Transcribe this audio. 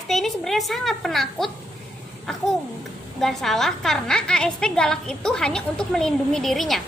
Ini sebenarnya sangat penakut. Aku gak salah karena AST galak itu hanya untuk melindungi dirinya.